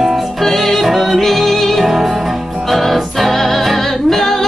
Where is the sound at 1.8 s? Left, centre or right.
Centre.